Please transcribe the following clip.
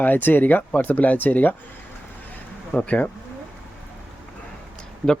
അയച്ചു തരിക, വാട്സപ്പിൽ അയച്ചു തരിക. ഓക്കെ, ഇതൊക്കെ.